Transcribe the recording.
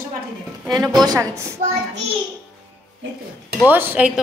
এনে বস আগে, বস। এই তো।